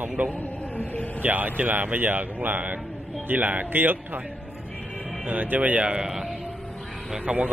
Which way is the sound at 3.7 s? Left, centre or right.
Right.